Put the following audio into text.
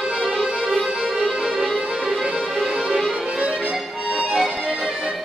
(no speech)